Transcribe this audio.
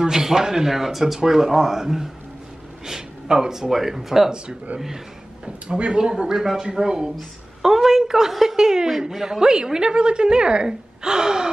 There was a button in there that said toilet on. Oh, it's the light. I'm fucking stupid. Oh, we have matching robes. Oh my god. Wait, we never looked in there.